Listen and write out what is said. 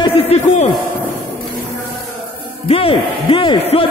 10 секунд. Бей, бей, все.